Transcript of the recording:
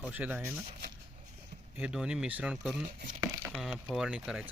औषध आहे ना, हे दोन्ही मिश्रण करून फवारणी करायचं.